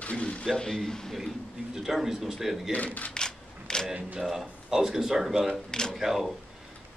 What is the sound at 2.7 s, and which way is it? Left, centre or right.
Speech, left.